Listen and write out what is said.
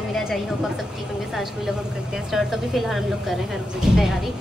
मेरा चाहिए हो आप सब ठीक होंगे। आज के लोग हम करते हैं स्टार्ट। तो अभी फ़िलहाल हम लोग कर रहे हैं रोज़े की तैयारी।